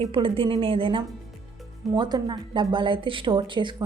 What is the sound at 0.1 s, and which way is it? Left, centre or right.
A woman's voice, right.